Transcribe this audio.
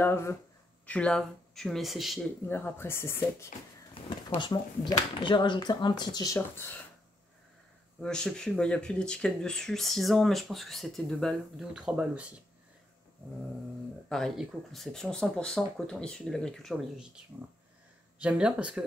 Laves, tu laves, tu mets sécher, une heure après c'est sec. Franchement, bien. J'ai rajouté un petit t-shirt. Je sais plus, il n'y a plus d'étiquette dessus. 6 ans, mais je pense que c'était 2 balles, 2 ou 3 balles aussi. Pareil, éco-conception, 100% coton issu de l'agriculture biologique. Voilà. J'aime bien parce que